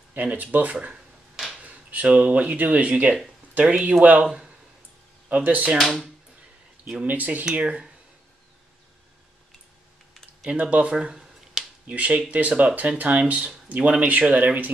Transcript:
And its buffer. So what you do is you get 30 UL of the serum, you mix it here in the buffer, you shake this about 10 times. You want to make sure that everything